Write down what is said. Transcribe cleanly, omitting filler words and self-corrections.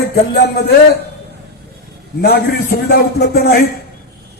गल्ल्यांमध्ये नागरी सुविधा उपलब्ध नाहीत.